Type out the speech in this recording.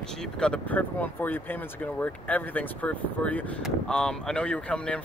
Jeep. Got the perfect one for you. Payments are gonna work. Everything's perfect for you. I know you were coming in.